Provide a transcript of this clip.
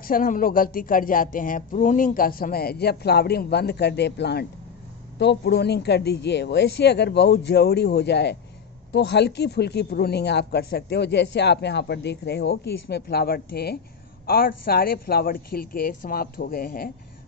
अक्सर हम लोग गलती कर जाते हैं प्रूनिंग का समय, जब फ्लावरिंग बंद कर दे प्लांट तो प्रूनिंग कर दीजिए। वैसे अगर बहुत ज़रूरी हो जाए तो हल्की फुल्की प्रूनिंग आप कर सकते हो। जैसे आप यहाँ पर देख रहे हो कि इसमें फ्लावर थे और सारे फ्लावर खिल के समाप्त हो गए हैं।